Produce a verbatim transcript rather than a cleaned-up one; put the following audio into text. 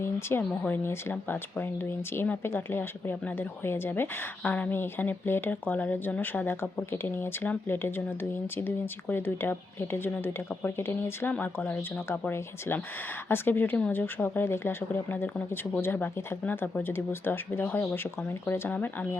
ইঞ্চি আর মোহরে নিয়েছিলাম পাঁচ পয়েন্ট দুই ইঞ্চি। এই মাপে কাটলে আশা করি আপনাদের হয়ে যাবে। আর আমি এখানে প্লেটের কলারের জন্য সাদা কাপড় কেটে নিয়েছিলাম। প্লেটের জন্য দুই ইঞ্চি দুই ইঞ্চি করে দুইটা প্লেটের জন্য দুইটা কাপড় কেটে নিয়েছিলাম আর কলারের জন্য কাপড় রেখেছিলাম। আজকের ভিডিওটি মনোযোগ সহকারে দেখলে আশা করি আপনাদের কোনো কিছু বোঝার বাকি থাকবে না। তারপর যদি বুঝতে অসুবিধা হয় অবশ্যই কমেন্ট করে জানাবেন, আমি।